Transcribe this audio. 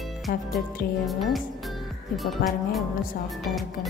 After 3 hours இப்போ பாருங்கள் எவ்வளோ சாஃப்டாக இருக்குன்னு.